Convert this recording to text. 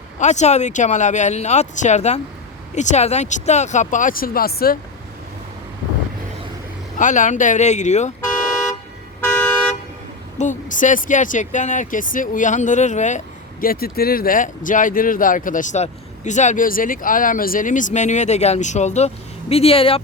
Aç abi Kemal abi, elini at içeriden. İçeriden kitle kapı açılması, alarm devreye giriyor. Bu ses gerçekten herkesi uyandırır ve getirtir de caydırır da arkadaşlar. Güzel bir özellik, alarm özelliğimiz menüye de gelmiş oldu. Bir diğer yap.